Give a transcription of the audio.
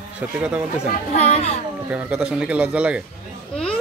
সত্যি কথা বলতেছেন? হ্যাঁ। প্রেমের কথা শুনলে কি লজ্জা লাগে?